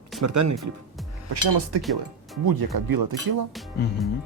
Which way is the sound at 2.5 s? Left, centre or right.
Right.